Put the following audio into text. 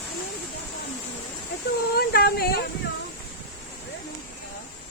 Ito, oh, ang dami.